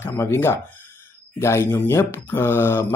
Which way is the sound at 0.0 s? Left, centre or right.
Left.